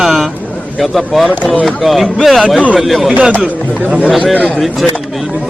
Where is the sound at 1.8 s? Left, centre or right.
Centre.